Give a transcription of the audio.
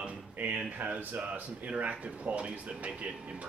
And has some interactive qualities that make it immersive.